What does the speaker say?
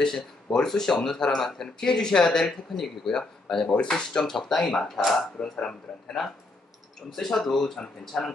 대신 머리숱이 없는 사람한테는 피해 주셔야 될 테크닉이고요. 만약 머리숱이 좀 적당히 많다 그런 사람들한테는 좀 쓰셔도 저는 괜찮은.